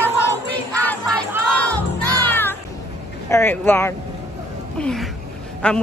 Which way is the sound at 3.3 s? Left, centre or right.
Centre.